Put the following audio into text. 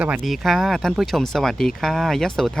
สวัสดีค่ะท่านผู้ชมสวัสดีค่ะยโสธ